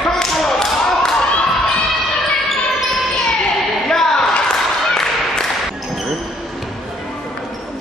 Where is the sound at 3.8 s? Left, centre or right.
Centre.